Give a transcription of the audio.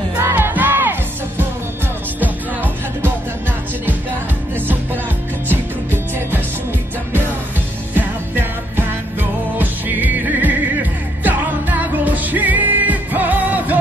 사랑해. 하늘보다 낮으니까 내 손가락 끝이 구름 끝에 닿을 수 있다면. 답답한 도시를 떠나고 싶어도.